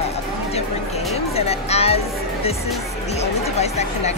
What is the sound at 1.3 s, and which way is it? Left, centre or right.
Speech, centre.